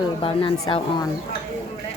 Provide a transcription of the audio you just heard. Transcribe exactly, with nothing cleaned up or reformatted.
บ่าวนันสาวอ่อน.